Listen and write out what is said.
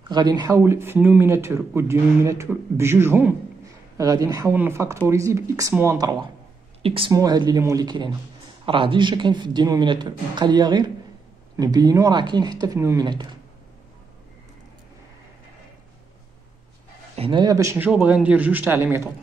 غادي نحاول في ال numérateur و ال dénominateur بجوجهم غادي نحاول ن factoriser ب x moins 3. X moins هاد l'élément اللي كاين هنا راه déjà كاين في ال dénominateur، بقى ليا غير نبينو راه كاين حتى في ال numérateur. هنايا باش نجاوب غندير جوج تاع les méthodes.